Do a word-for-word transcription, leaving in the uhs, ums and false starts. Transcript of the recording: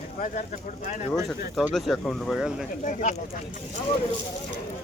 हे बघू शकता, चौदाशे अकाउंट रुपये गेले.